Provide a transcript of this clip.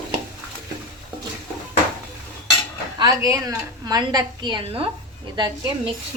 ಹಾಗೆ ಮಂಡಕ್ಕಿಯನ್ನು ಇದಕ್ಕೆ ಮಿಕ್ಸ್.